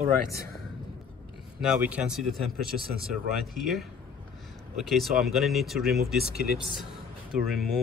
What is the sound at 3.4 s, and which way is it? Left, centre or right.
Speech, centre.